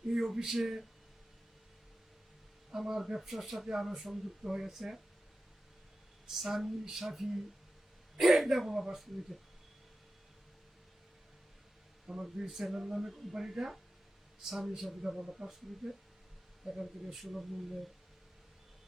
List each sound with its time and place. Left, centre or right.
0.1 s speech: centre
2.7 s speech: centre
6.2 s speech: centre
12.0 s speech: centre
12.5 s speech: centre